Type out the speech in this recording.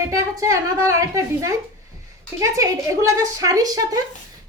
এটা হচ্ছে অ্যানাদার আরেকটা ডিজাইন, ঠিক আছে? এগুলো যা শাড়ির সাথে।